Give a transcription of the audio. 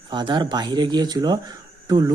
Father বাহিরে গিয়েছিল, two.